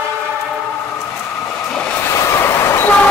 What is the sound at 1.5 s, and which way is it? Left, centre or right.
Vehicle, centre.